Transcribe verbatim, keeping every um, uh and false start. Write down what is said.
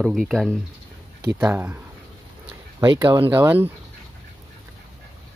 Merugikan kita. Baik kawan-kawan.